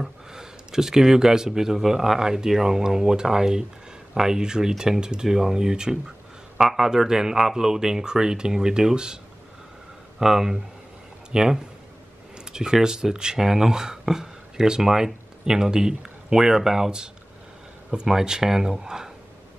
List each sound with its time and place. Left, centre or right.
0.0 s a man's voice: centre